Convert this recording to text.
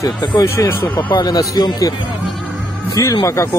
Такое ощущение, что мы попали на съемки фильма какого.